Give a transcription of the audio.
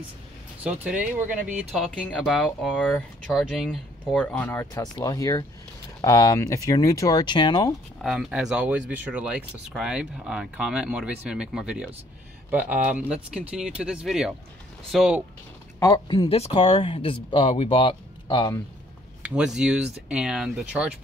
So today we're going to be talking about our charging port on our Tesla here. If you're new to our channel, as always, be sure to like, subscribe, comment, motivates me to make more videos. But let's continue to this video. So this car we bought was used, and the charge